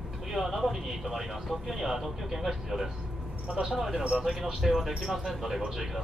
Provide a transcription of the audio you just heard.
次は名張に停まります。特急には特急券が必要です。また車内での座席の指定はできませんのでご注意ください。